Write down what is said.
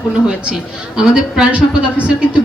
হয়েছি। আমাদের প্রাণী সম্পদ অফিসার কিন্তু।